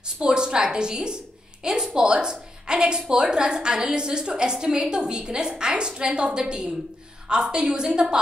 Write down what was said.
Sports strategies. In sports, an expert runs analysis to estimate the weakness and strength of the team. After using the